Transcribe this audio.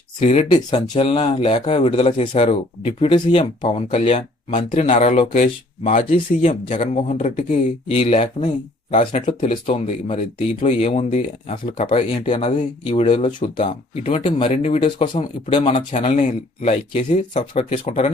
శ్రీరెడ్డి సంచలన లేఖ విడుదల చేశారు. డిప్యూటీ సీఎం పవన్ కళ్యాణ్, మంత్రి నారా లోకేష్, మాజీ సీఎం జగన్మోహన్ రెడ్డికి ఈ లేఖని రాసినట్లు తెలుస్తోంది. మరి దీంట్లో ఏముంది, అసలు కథ ఏంటి అన్నది ఈ వీడియోలో చూద్దాం. ఇటువంటి మరిన్ని వీడియోస్ కోసం ఇప్పుడే మన ఛానల్ని లైక్ చేసి సబ్స్క్రైబ్ చేసుకుంటారని.